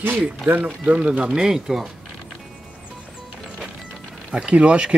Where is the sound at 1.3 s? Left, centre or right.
Centre.